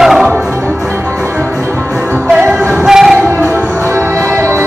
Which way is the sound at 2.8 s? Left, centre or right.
Centre.